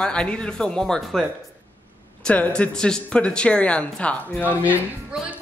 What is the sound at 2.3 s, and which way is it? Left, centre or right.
A man's voice, centre.